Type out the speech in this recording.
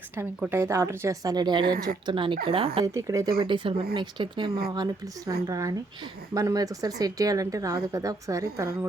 Next time ఇంకోటి అయితే order చేస్తాను డాడీ అని చెప్తున్నాను. ఇక్కడ అయితే ఇక్కడైతే పెట్టేసాను అనమాట. నెక్స్ట్ అయితే నేను మా వారిని పిలుస్తున్నాను రా అని. మనం అయితే ఒకసారి సెట్ చేయాలంటే రాదు కదా, ఒకసారి తనను.